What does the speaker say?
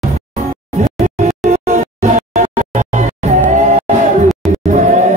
(no speech)